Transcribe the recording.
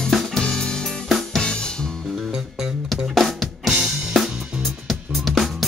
(no speech)